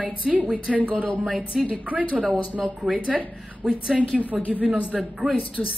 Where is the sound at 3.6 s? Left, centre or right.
Centre.